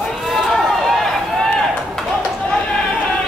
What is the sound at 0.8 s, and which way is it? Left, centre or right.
Run, centre.